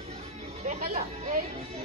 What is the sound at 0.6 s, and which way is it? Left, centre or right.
Speech, right.